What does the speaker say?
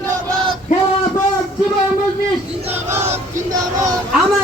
খেলাফত যুব মজলিস। আমার।